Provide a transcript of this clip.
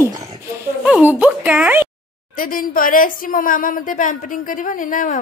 ମୋ ହୁବୁ କାଇଁ? ଏତେ ଦିନ ପରେ ଆସିଛି, ମୋ ମାମା ମତେ ପ୍ୟାମ୍ପରିଂ କରିବନି ନା?